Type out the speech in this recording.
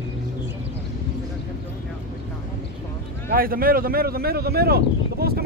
Guys, the middle, the middle, the middle, the middle. The ball's coming.